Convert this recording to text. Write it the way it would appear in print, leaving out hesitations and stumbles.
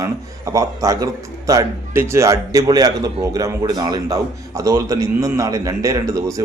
അപ്പോൾ ആ തകർത്തടിച്ച് അടിപൊളിയാക്കുന്ന പ്രോഗ്രാമും കൂടി നാളെ ഉണ്ടാവും. അതുപോലെ തന്നെ ഇന്നും നാളെയും രണ്ടേ രണ്ട് ദിവസമേ.